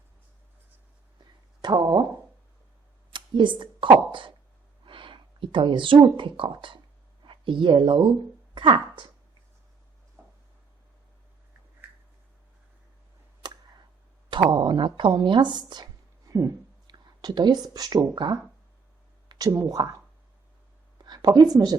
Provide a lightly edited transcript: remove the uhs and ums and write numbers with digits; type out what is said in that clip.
To jest kot. I to jest żółty kot. Yellow cat. To natomiast, czy to jest pszczółka, czy mucha? Powiedzmy, że